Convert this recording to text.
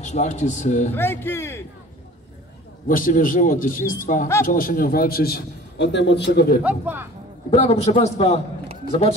Szlachcic właściwie żył od dzieciństwa, uczono się nią walczyć od najmłodszego wieku. I brawo, proszę Państwa, zobaczcie.